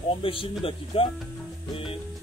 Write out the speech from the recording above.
15-20 dakika.